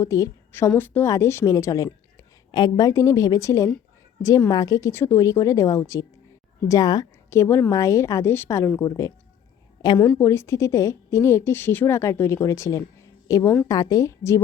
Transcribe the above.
সমস্ত আদেশ মেনে চলেন। একবার তিনি ভেবেছিলেন যে মাকে কিছু তৈরি করে দেওয়া উচিত, যা কেবল মায়ের আদেশ পালন করবে। এমন পরিস্থিতিতে তিনি একটি শিশুর আকার তৈরি করেছিলেন এবং তাতে জীবন।